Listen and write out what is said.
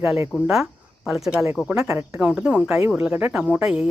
లేకుండా పలచగా లేకోకుండా కరెక్ట్గా ఉంటుంది. వంకాయ, ఉర్లగడ్డ, టమోటా ఏ.